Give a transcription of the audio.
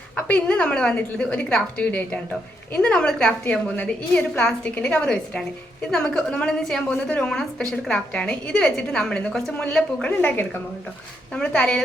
അപ്പോൾ ഇന്ന് നമ്മൾ വന്നിട്ടുള്ളത് ഒരു ക്രാഫ്റ്റ് വീഡിയോ ആയിട്ടാണ് കേട്ടോ. ഇന്ന് നമ്മൾ ക്രാഫ്റ്റ് ചെയ്യാൻ പോകുന്നത് ഈ ഒരു പ്ലാസ്റ്റിക്കിന്റെ കവർ വെച്ചിട്ടാണ്. ഇത് നമ്മളിന്ന് ചെയ്യാൻ പോകുന്നത് ഒരു ഓണം സ്പെഷ്യൽ ക്രാഫ്റ്റാണ്. ഇത് വെച്ചിട്ട് നമ്മളിന്ന് കുറച്ച് മുല്ലപ്പൂക്കൾ ഉണ്ടാക്കിയെടുക്കാൻ പോകും കേട്ടോ. നമ്മൾ തലയിൽ.